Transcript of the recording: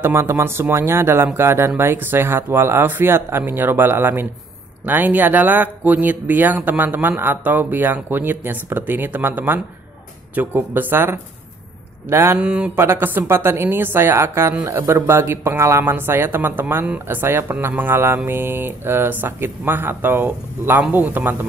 Teman-teman semuanya dalam keadaan baik, sehat walafiat, amin ya robbal alamin. Nah, ini adalah kunyit biang teman-teman, atau biang kunyitnya seperti ini teman-teman, cukup besar. Dan pada kesempatan ini saya akan berbagi pengalaman saya teman-teman. Saya pernah mengalami sakit mah atau lambung teman-teman.